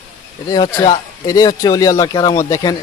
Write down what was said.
এটাই হচ্ছে অলি আল্লাহর কেরামত। দেখেন।